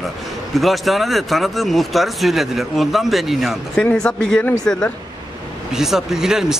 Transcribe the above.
Birkaç tane de tanıdığım muhtarı söylediler. Ondan ben inandım. Senin hesap bilgilerini mi istediler? Bir hesap bilgilerimi.